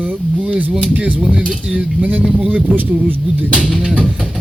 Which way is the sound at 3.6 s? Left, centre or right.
Right.